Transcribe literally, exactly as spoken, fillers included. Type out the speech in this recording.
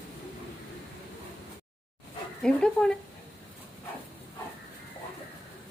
എവിടെ പോണേ?